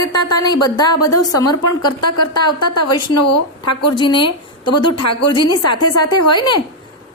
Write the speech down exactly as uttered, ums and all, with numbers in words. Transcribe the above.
હતા ને એ બધા બધું સમર્પણ કરતા કરતા આવતા હતા વૈષ્ણવો ઠાકોરજીને, તો બધું ઠાકોરજીની સાથે સાથે હોય ને.